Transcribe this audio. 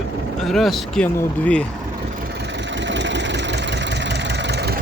Раз кинув дві.